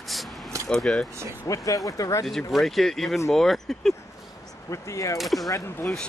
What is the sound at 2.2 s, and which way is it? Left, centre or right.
Speech, centre.